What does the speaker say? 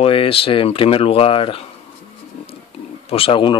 Es, en primer lugar, pues algunos